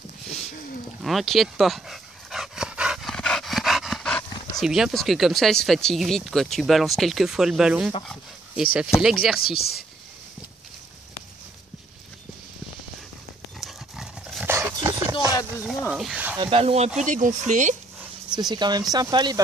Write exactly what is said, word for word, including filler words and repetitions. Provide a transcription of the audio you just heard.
Inquiète pas. C'est bien parce que comme ça, elle se fatigue vite, quoi. Tu balances quelques fois le ballon et ça fait l'exercice. C'est tout ce dont elle a besoin, hein. Un ballon un peu dégonflé, parce que c'est quand même sympa les ballons.